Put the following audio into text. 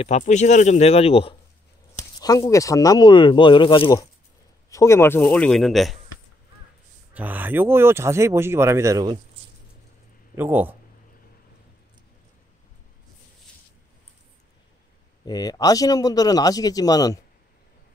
바쁜 시간을 좀 내가지고 한국의 산나물 뭐 여러 가지고 소개 말씀을 올리고 있는데, 자, 요거 자세히 보시기 바랍니다, 여러분. 요거 예, 아시는 분들은 아시겠지만은.